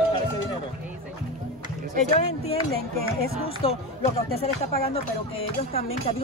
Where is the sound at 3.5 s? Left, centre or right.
Centre.